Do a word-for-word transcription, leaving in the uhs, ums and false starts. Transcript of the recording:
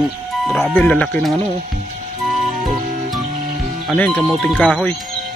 Grabe, ang lalaki ng ano. Oh. Oh. Ano yun, kamuting kahoy.